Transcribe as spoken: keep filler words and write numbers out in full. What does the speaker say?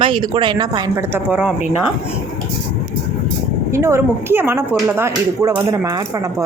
இது கூட என்ன பயன்படுத்த போகிறோம் அப்படின்னா, இன்னும் ஒரு முக்கியமான பொருளை தான் இது கூட வந்து நம்ம ஆட் பண்ண போகிறோம்.